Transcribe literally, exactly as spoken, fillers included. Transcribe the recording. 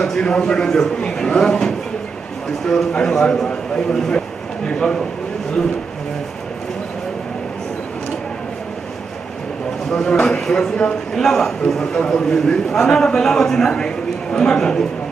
చీర పంపించని చెప్పు. నెక్స్ట్ సంతోషమైన సర్కార్ దొరికింది. కర్ణాటక బెల్లం వచ్చిందా?